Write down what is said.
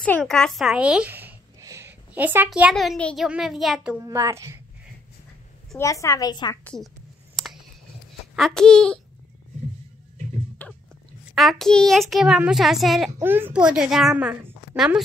En casa, ¿eh? Es aquí a donde yo me voy a tumbar. Ya sabes, aquí. Aquí es que vamos a hacer un programa. Vamos.